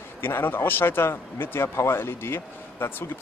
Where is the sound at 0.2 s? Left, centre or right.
Left.